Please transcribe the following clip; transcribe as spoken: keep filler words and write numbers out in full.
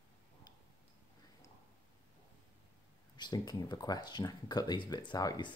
I'm just thinking of a question. I can cut these bits out, you see.